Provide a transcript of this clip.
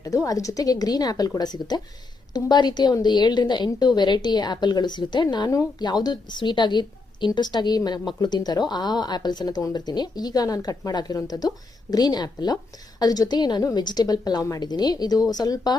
ಅದು ಅದ್ರ ಜೊತೆಗೆ ಗ್ರೀನ್ ಆ್ಯಪಲ್ ಕೂಡ ಸಿಗುತ್ತೆ. ತುಂಬ ರೀತಿಯ ಒಂದು 7ರಿಂದ 8 ವೆರೈಟಿ ಆ್ಯಪಲ್ಗಳು ಸಿಗುತ್ತೆ. ನಾನು ಯಾವುದು ಸ್ವೀಟಾಗಿ ಇಂಟ್ರೆಸ್ಟ್ ಆಗಿ ಮಕ್ಕಳು ತಿಂತಾರೋ ಆ ಆ್ಯಪಲ್ಸನ್ನು ತೊಗೊಂಡ್ಬರ್ತೀನಿ. ಈಗ ನಾನು ಕಟ್ ಮಾಡಿ ಹಾಕಿರುವಂಥದ್ದು ಗ್ರೀನ್ ಆ್ಯಪಲ್. ಅದ್ರ ಜೊತೆಗೆ ನಾನು ವೆಜಿಟೇಬಲ್ ಪಲಾವ್ ಮಾಡಿದ್ದೀನಿ. ಇದು ಸ್ವಲ್ಪ.